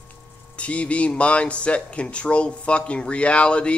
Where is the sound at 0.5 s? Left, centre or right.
Left.